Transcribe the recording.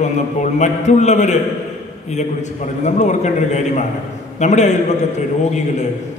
വന്നപ്പോൾ മറ്റുള്ളവർ ഇതേക്കുറിച്ച് പറഞ്ഞു. നമ്മൾ ഓർക്കേണ്ട ഒരു കാര്യമാണ്, നമ്മുടെ അയൽപക്കത്ത് രോഗികൾ,